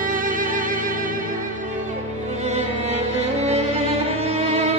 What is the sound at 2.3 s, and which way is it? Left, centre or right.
Music, right.